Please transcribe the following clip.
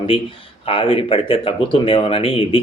ఉంది. ఆవిరి పడితే తగ్గుతుందేమోనని.